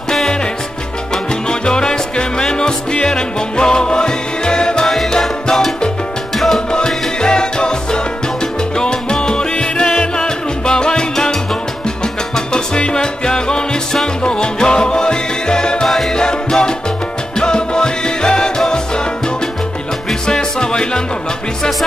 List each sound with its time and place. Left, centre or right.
1.1 s salsa music: centre
5.2 s music: centre
6.7 s music: centre
12.4 s salsa music: centre
12.9 s music: centre
20.2 s music: centre